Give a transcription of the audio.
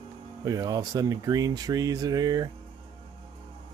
Look at all of a sudden the green trees are here.